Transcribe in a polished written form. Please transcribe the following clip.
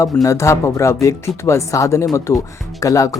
ನದಾಫ್ ಅವರ ವ್ಯಕ್ತಿತ್ವ, ಸಾಧನೆ ಮತ್ತು ಕಲಾಕೃತಿ.